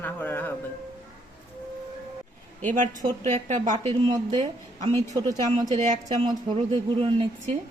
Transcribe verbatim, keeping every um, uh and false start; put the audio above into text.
করা হবে। এবার ছোট্ট একটা বাটির মধ্যে আমি ছোট চামচের এক চামচ হলুদের গুঁড়ো নিচ্ছি।